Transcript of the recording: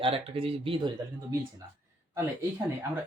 আর একটাকে যদি বি ধরি, তাহলে কিন্তু মিলছে না। তাহলে এইখানে আমরা